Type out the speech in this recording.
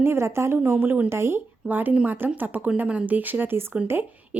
కొన్ని వ్రతాలు నోములు ఉంటాయి, వాటిని మాత్రం తప్పకుండా మనం దీక్షగా తీసుకుంటే.